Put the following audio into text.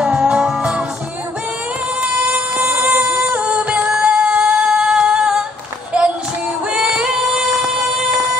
She will be loved, and she will.